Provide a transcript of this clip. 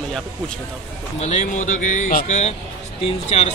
मैं यहाँ पे पूछ लेता हूँ। मलाई मोदक है, इसका 300-400।